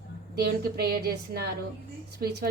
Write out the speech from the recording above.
దేవునికి ప్రేయర్ చేస్తున్నారు. స్పిరిచువల్.